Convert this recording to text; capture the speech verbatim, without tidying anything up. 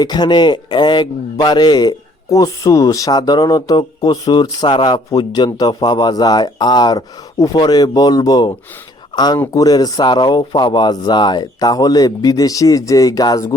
এখানে একবারে কচু, সাধারণত কচুর চারা পর্যন্ত পাওয়া যায়, আর উপরে বলবো আঙ্কুরের চারাও পাওয়া যায়। তাহলে বিদেশি যে গাছগুলো।